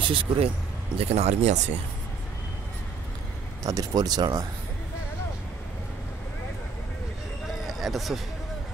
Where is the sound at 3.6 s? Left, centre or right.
Right.